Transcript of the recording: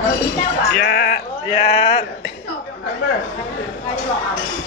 Yeah.